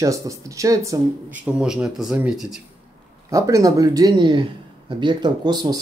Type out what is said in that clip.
Часто встречается, что можно это заметить. А при наблюдении объектов космоса.